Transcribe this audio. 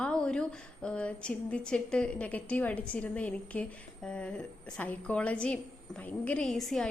ഒരു ചിന്തിച്ചിട്ട് നെഗറ്റീവ് അടിച്ചിരുന്ന എനിക്ക് സൈക്കോളജി ഭയങ്കര ഈസി.